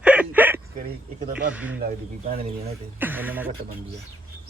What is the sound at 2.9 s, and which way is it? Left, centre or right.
Speech, centre.